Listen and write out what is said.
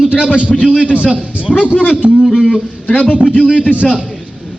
Ну, треба ж поділитися з прокуратурою, треба поділитися.